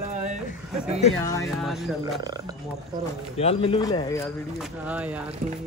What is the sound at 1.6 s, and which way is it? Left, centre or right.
Speech, centre.